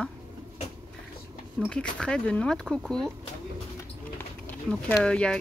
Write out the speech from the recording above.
Donc extrait de noix de coco. Donc il y a